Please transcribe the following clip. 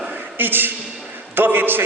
Idź, dowiedz się,